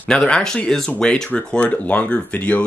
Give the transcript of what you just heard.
Now there actually is a way to record longer videos.